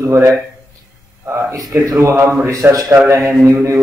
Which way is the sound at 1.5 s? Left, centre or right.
Right.